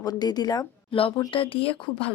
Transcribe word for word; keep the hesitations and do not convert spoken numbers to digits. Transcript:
লবণ দিয়ে দিলাম। লবণটা দিয়ে খুব ভালো।